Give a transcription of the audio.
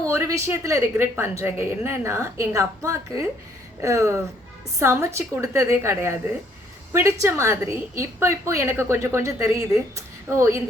ஒரு விஷயத்தில் ரிக்ரெட் பண்ணுறேங்க. என்னன்னா, எங்கள் அப்பாவுக்கு சமைச்சு கொடுத்ததே கிடையாது பிடிச்ச மாதிரி. இப்போ எனக்கு கொஞ்சம் கொஞ்சம் தெரியுது. ஓ,